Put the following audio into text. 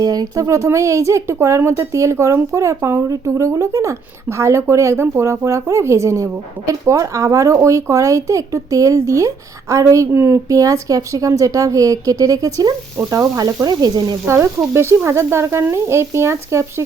আর কি। তো প্রথমেই এই যে একটু কড়ার মধ্যে তেল গরম করে আর পাউরুটির টুকরোগুলোকে না ভালো করে একদম পোড়া পোড়া করে ভেজে নেব। এরপর আবারও ওই কড়াইতে একটু তেল দিয়ে আর ওই পেঁয়াজ ক্যাপসিকাম যেটা কেটে রেখেছিলাম ওটাও ভালো করে ভেজে নেব। তবে খুব বেশি ভাজার দরকার নেই, এই পেঁয়াজ ক্যাপসিকাম।